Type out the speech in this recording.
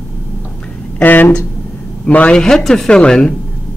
And my het tefillin